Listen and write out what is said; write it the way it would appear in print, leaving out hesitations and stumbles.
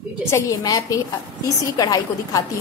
चलिए मैं अपनी तीसरी कढ़ाई को दिखाती।